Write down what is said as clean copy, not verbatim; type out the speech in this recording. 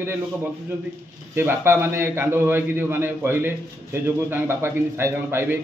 ଲୋକ ବଞ୍ଚୁଛନ୍ତି। ସେ ବାପା ମାନେ କାନ୍ଦ ହୋଇକିରି ମାନେ କହିଲେ, ସେ ଯୋଗୁଁ ତାଙ୍କ ବାପା କେମିତି ସାହାଯ୍ୟ ପାଇବେ।